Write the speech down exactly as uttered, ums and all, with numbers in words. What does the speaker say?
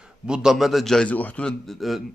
Bu damme de caiz. Uhtumile.